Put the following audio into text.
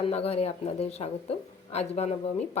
রান্নাঘরে আপনাদের স্বাগত। আজ বানাবো আমি।